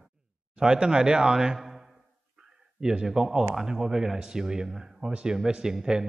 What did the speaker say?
带伊转来了后呢，伊就想讲哦，按呢我欲来修行啊，我修行欲升天。